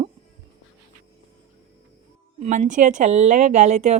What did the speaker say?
మంచిగా చల్లగా గాలి అయితే.